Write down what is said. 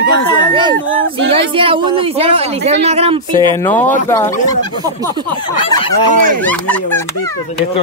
Si yo hiciera uno, le hiciera una gran pita. Se nota. Ay, Dios mío, bendito señor.